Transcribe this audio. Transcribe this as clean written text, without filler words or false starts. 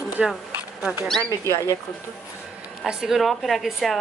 Ya, al final que he metido ayer con todo. Así que bueno, vamos a esperar a que se haga.